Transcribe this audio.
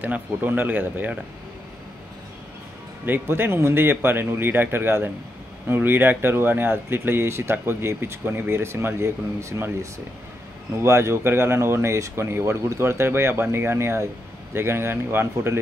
నా ఫోటో ఉండాలి కదా భయ్ ఆడ. లేకపోతే నువ్వు ముందే చెప్పాలి నువ్వు లీడ్ యాక్టర్ కాదని. నువ్వు లీడ్ యాక్టరు అని అట్లా ఇట్లా చేసి తక్కువకి చేయించుకొని వేరే సినిమాలు చేయకుండా నీ సినిమాలు చేస్తే నువ్వు ఆ జోకర్ గాలను ఎవరిని వేసుకొని ఎవడు గుర్తుపడతాడు భయ్? ఆ బన్నీ కానీ ఆ జగన్ కానీ వాని ఫోటోలు.